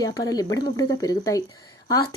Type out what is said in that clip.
వ్యాపారాలు ఇబ్బడిముబ్బడిగా పెరుగుతాయి. ఆస్తి